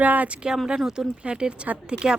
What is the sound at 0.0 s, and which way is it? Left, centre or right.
Speech, right.